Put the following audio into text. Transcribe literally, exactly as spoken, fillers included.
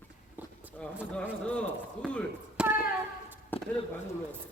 자, 한 번 더, 하나 더, 둘. 체력 많이 올라왔어.